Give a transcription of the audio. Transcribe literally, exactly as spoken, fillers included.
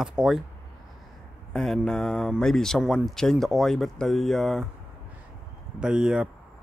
Oil, and uh, maybe someone changed the oil, but they uh, they uh,